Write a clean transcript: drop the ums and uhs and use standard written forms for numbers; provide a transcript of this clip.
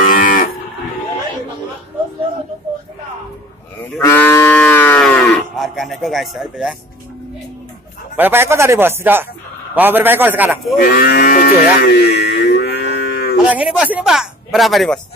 Harga nego guys ya itu ya. Berapa ekor tadi bos? Sudah bawa berapa ekor sekarang? 7 ya. Kalau yang ini bos ini Pak, berapa nih bos?